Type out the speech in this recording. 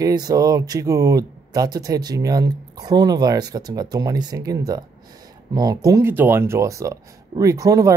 계속 지구 따뜻해지면 코로나 바이러스 같은 거 더 많이 생긴다. 뭐 공기도 안 좋았어. 우리 코로나.